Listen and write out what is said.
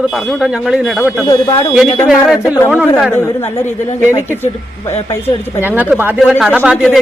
പറഞ്ഞുകൊണ്ടാണ് ഞങ്ങൾ ഇതിന് ഇടപെട്ടത്. ഒരുപാട് എനിക്ക് വേറെ ലോൺ ഉണ്ടായിരുന്നു. ഇവർ നല്ല രീതിയിൽ പൈസ അടിച്ച് ഞങ്ങൾക്ക് ബാധ്യത, കടബാധ്യത.